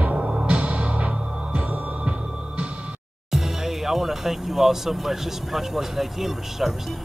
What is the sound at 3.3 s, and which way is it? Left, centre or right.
Speech, centre.